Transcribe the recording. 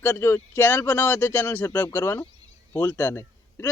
કરજો. ચેનલ પર ન હોય તો ચેનલ સબસ્ક્રાઈબ કરવાનું ભૂલતા નહીં. મિત્રો.